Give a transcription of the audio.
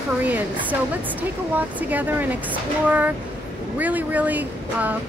Korean. So let's take a walk together and explore really, really